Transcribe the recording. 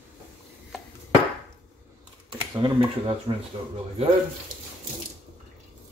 So I'm going to make sure that's rinsed out really good.